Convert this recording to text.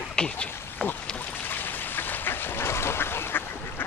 Gijima.